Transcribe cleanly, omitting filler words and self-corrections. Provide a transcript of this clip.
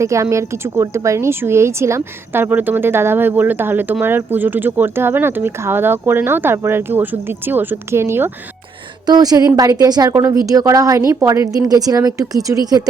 থেকে আমি আর কিছু করতে পারিনি, শুয়েই ছিলাম। তারপরে তোমাদের দাদাভাই বললো তাহলে তোমার আর পুজো টুজো করতে হবে না, তুমি খাওয়া দাওয়া করে নাও, তারপরে আর কি ওষুধ দিচ্ছি, ওষুধ খেয়ে নিও। তো সেদিন বাড়িতে এসে আর কোনো ভিডিও করা হয়নি। পরের দিন গেছিলাম একটু খিচুড়ি খেতে।